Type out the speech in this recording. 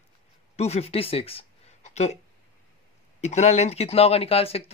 256। तो इतना लेंथ कितना होगा निकाल सकते।